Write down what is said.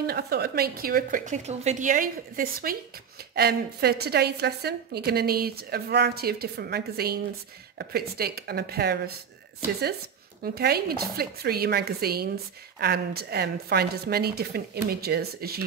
I thought I'd make you a quick little video this week. For today's lesson, you're going to need a variety of different magazines, a Pritt stick and a pair of scissors. Okay, you just flick through your magazines and find as many different images as you